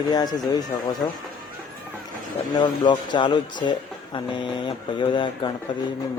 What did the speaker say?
રહ્યા છે, જોઈ શકો છો. એમને પણ બ્લોક ચાલુ જ છે અને અહીંયા ભાઈઓ બધા ગણપતિની.